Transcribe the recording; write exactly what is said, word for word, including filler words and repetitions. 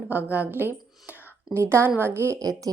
ಮಾಡುವಾಗಲಿ ನಿಧಾನವಾಗಿ.